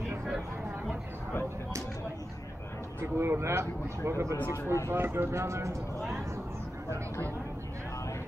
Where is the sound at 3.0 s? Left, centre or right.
Right.